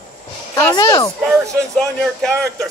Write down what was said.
Oh, no. Aspersions on your character.